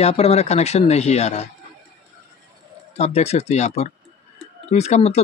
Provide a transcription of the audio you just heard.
यहाँ पर हमारा कनेक्शन नहीं आ रहा है, तो आप देख सकते हैं यहाँ पर। तो इसका मतलब।